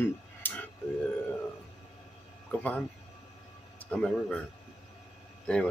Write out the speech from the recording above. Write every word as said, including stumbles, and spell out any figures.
Yeah. Go find me. I'm everywhere. Anyway.